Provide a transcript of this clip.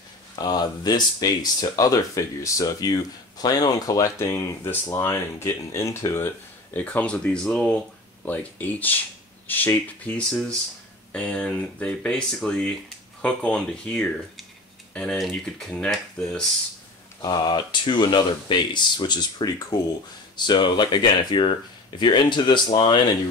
this base to other figures. So if you plan on collecting this line and getting into it, it comes with these little like H-shaped pieces, and they basically hook onto here, and then you could connect this to another base, which is pretty cool. So like again, if you're into this line and you